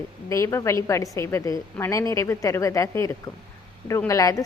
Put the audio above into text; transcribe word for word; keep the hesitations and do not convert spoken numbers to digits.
தெய்வ வழிபாடு செய்வது மனநிறைவு தருவதாக இருக்கும். இன்று உங்கள்.